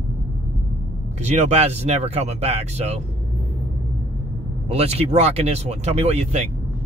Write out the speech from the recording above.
Because you know Baz is never coming back, so. Well, let's keep rocking this one. Tell me what you think.